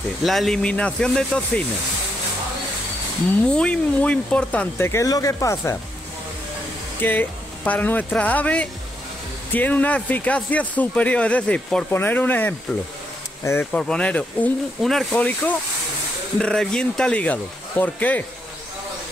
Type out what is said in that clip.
La eliminación de toxinas. Muy, muy importante. ¿Qué es lo que pasa? Que para nuestras aves tiene una eficacia superior. Es decir, por poner un ejemplo, por poner un alcohólico revienta el hígado. ¿Por qué?